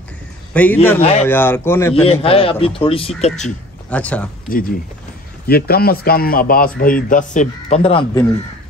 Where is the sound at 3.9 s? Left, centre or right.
Centre.